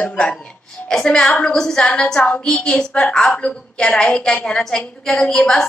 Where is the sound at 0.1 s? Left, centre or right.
Centre.